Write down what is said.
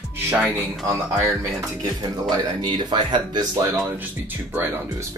Shining on the Iron Man to give him the light I need. If I had this light on, it'd just be too bright onto his